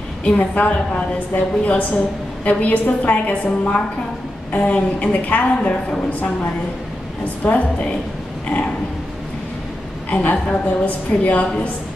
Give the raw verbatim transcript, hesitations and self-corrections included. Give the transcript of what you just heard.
Even thought about is that we also that we use the flag as a marker um, in the calendar for when somebody has birthday. Um, and I thought that was pretty obvious.